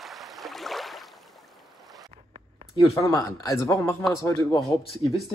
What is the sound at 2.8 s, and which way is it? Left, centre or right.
Speech, centre.